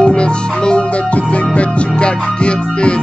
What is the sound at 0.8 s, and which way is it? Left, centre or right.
Music, left.